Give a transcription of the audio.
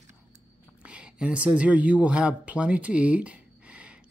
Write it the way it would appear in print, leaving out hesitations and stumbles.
And it says here, you will have plenty to eat.